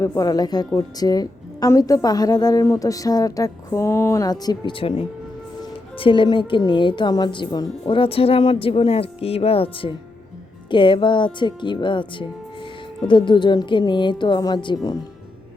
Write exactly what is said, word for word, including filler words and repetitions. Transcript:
পড়ালেখা করছে। আমি তো পাহারাদারের মতো সারাটাক্ষণ আছি পিছনে। ছেলে মেয়েকে নিয়েই তো আমার জীবন। ওরা ছাড়া আমার জীবনে আর কী বা আছে, কে বা আছে, কী বা আছে? ওদের দুজনকে নিয়েই তো আমার জীবন।